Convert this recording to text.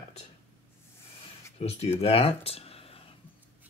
So let's do that.